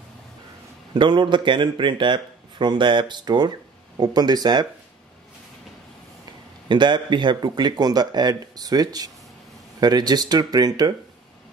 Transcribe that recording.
Download the Canon Print app from the App Store. Open this app. In the app we have to click on the add switch, register printer.